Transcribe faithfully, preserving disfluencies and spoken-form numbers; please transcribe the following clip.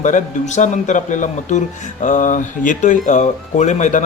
बऱ्याच दिवसानंतर आपल्याला मथुर अ, येतोय अ, कोळे मैदानात.